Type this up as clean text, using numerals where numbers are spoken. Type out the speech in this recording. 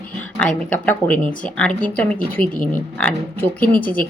I মেকআপটা করে নিয়েছি, আর কিন্তু আমি কিছুই দিইনি। আর চোখের নিচে যে